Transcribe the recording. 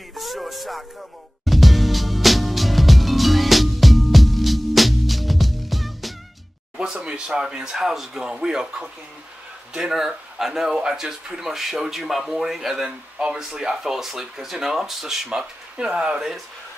What's up, my Sarbians? How's it going? We are cooking dinner. I know I just pretty much showed you my morning, and then obviously I fell asleep because, you know, I'm just a schmuck. You know how it is.